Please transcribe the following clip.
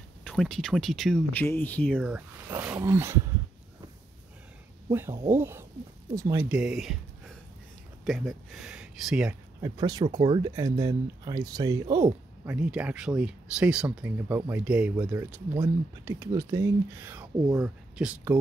2022, Jay here. Well, what was my day? Damn it. You see, I press record and then I say, oh, I need to actually say something about my day, whether it's one particular thing or just go.